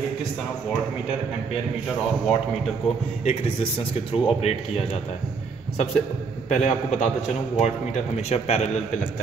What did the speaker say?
किस तरह volt meter, ampere metre और वाट मीटर को एक रेजिस्टेंस के थ्रू ऑपरेट किया जाता है। सबसे पहले आपको बताता चलूँ, वाट मीटर हमेशा पैरेलल पे लगता है।